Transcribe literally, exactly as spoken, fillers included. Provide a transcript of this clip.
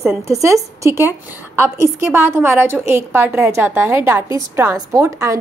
Synthesis, ठीक है। अब इसके बाद हमारा जो एक पार्ट रह जाता है that is transport and.